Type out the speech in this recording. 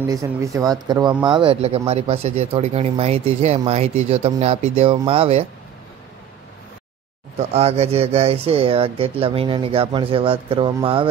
Condition વિશે વાત કરવામાં આવે, એટલે કે મારી પાસે જે થોડી ઘણી માહિતી છે એ માહિતી જો તમને આપી દેવામાં આવે તો આ જે ગાય છે આ કેટલા મહિનાની ગાભણ છે વાત કરવામાં આવે.